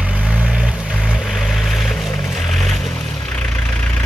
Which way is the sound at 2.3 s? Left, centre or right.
Centre.